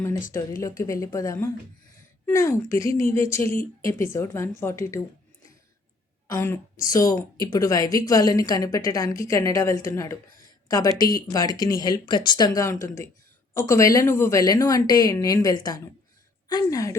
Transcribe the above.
మన స్టోరీలోకి వెళ్ళిపోదామా? నా ఊపిరి నీవే చెలి ఎపిసోడ్ 142. అవును, సో ఇప్పుడు వైవిక్ వాళ్ళని కనిపెట్టడానికి కెనడా వెళ్తున్నాడు కాబట్టి వాడికి నీ హెల్ప్ ఖచ్చితంగా ఉంటుంది. ఒకవేళ నువ్వు వెళ్ళను అంటే నేను వెళ్తాను అన్నాడు.